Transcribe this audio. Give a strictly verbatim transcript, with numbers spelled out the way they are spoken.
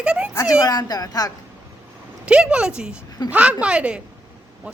আচ্ছা, ঘরে আনতে হবে, থাক। ঠিক বলেছিস, থাক বাইরে।